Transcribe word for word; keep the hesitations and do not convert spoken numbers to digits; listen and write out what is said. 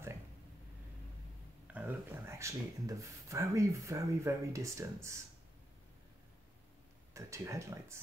Thing. And I look, and actually in the very, very, very distance, there are two headlights.